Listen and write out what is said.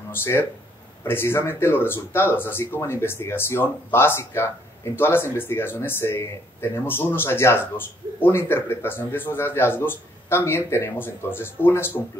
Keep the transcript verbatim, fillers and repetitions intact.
Conocer precisamente los resultados, así como en investigación básica, en todas las investigaciones eh, tenemos unos hallazgos, una interpretación de esos hallazgos, también tenemos entonces unas conclusiones.